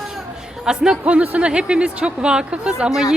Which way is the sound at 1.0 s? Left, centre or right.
Right.